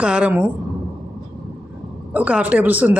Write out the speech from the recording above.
కారము, ఒక half table spoon.